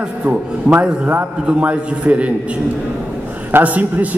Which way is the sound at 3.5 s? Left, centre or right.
Right.